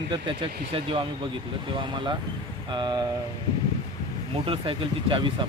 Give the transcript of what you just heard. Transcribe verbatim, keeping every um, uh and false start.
नंतर त्याच्या खिशात जेव्हा आम्ही बघितलं तेव्हा आम्हाला अ, मोटरसायकलची चावी सापडली.